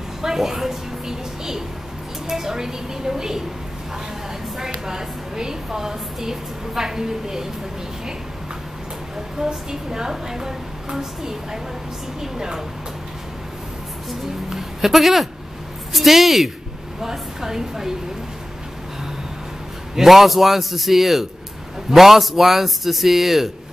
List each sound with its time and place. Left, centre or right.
0.2 s a sound: centre
2.2 s a woman's voice: centre
4.6 s a woman's voice: centre
9.4 s a woman's voice: centre
14.9 s a man's voice: centre
20.0 s a man's voice: centre